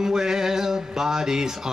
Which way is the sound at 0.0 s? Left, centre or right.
Centre.